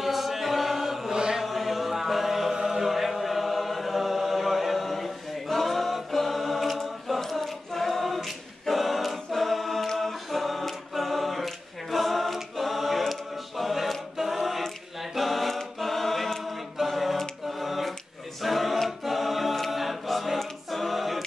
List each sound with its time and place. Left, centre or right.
0.0 s chant: centre
1.1 s chant: right
1.4 s chant: centre
15.1 s choir: centre
16.8 s a sound: centre
18.4 s choir: centre